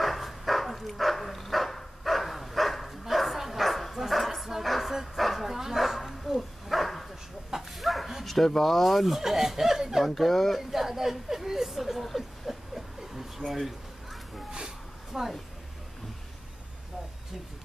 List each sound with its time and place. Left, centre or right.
0.0 s dog: centre
4.1 s bow-wow: centre
8.5 s speech: centre
10.0 s speech: centre
10.7 s a sound: centre
12.2 s a sound: centre
13.5 s speech: centre
15.1 s a woman's voice: centre